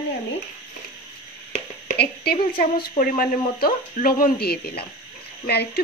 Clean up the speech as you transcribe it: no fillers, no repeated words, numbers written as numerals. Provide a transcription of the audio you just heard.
আমি 1 টেবিল চামচ পরিমাণের মতো লবণ দিয়ে দিলাম। আমি আরেকটু।